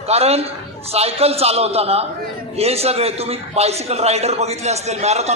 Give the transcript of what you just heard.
कारण सायकल चालवताना हे सगळे तुम्ही बायसिकल रायडर बघितले असतील, मॅरेथॉन.